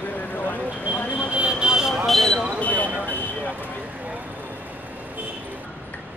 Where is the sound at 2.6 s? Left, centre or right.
Left.